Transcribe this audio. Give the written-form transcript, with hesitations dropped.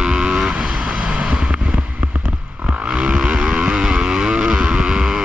(no speech)